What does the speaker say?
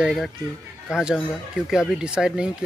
जाएगा कि कहाँ जाऊँगा, क्योंकि अभी डिसाइड नहीं किया।